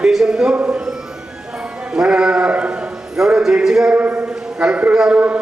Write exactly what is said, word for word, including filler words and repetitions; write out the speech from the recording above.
ఉద్దేశంతో మన గౌరవ జడ్జి గారు, కలెక్టర్ గారు.